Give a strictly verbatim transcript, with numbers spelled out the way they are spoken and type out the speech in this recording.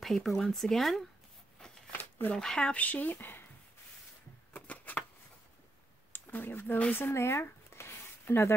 Paper once again. Little half sheet. We have those in there. Another.